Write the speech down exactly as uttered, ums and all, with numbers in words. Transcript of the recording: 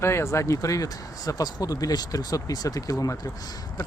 Задній привід, запас ходу біля чотирьохсот п'ятдесяти кілометрів.